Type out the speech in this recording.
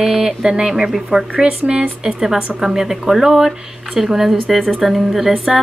The Nightmare Before Christmas. Este vaso cambia de color. Si algunos de ustedes están interesados.